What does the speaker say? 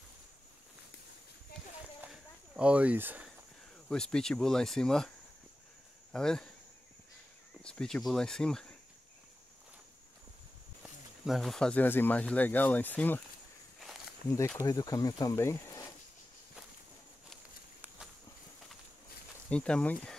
Olha os pitbull lá em cima, ó. Tá vendo? Os pitbull lá em cima. Nós vamos fazer umas imagens legais lá em cima. No decorrer do caminho também. E tá muito.